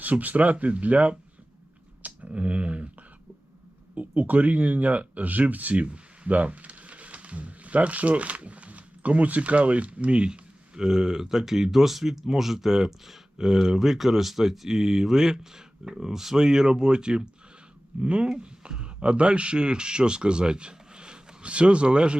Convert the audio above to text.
Субстрати для укорінення живців. Да. Так що, кому цікавий мій такий досвід, можете використати і ви в своїй роботі. Ну, а далі що сказати? Все залежить.